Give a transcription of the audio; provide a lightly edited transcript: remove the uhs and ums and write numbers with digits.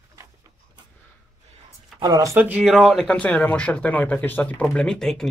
Allora, sto giro le canzoni le abbiamo scelte noi perché ci sono stati problemi tecnici.